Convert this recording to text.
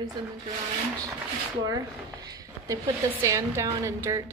In the garage floor. They put the sand down and dirt.